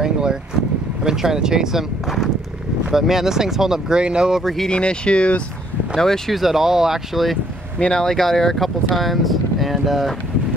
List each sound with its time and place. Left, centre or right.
0.0 s a sound: centre
1.0 s speech: centre
4.4 s speech: centre
4.6 s speech: centre
5.9 s speech: centre
6.3 s speech: centre
7.8 s speech: centre